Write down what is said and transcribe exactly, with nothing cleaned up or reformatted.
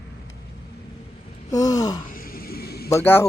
Ah, Bagaho.